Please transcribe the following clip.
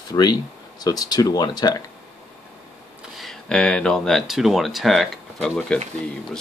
3, so it's 2-to-1 attack. And on that 2-to-1 attack, if I look at the